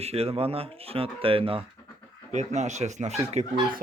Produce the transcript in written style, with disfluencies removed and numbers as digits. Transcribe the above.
12, 13, 15, 16, wszystkie kury.